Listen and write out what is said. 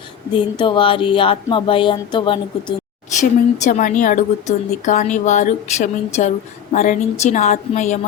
దీంతో వారి ఆత్మ భయంతో వణుకుతుంది. క్షమించమని అడుగుతుంది. కానీ వారు క్షమించరు. మరణించిన ఆత్మ యమ.